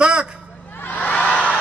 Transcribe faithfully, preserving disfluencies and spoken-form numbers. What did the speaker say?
Так?